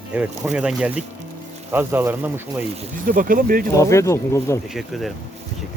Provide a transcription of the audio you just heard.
Evet, Konya'dan geldik. Kaz Dağları'nda muşmula yiyeceğiz. Biz de bakalım belki daha. Afiyet olsun komutanım. Teşekkür ederim. Teşekkür.